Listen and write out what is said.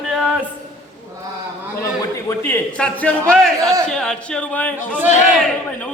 बोला, गोटी गोटी. 700 रुपये. 700, 800 रुपये, 900 रुपये, 9.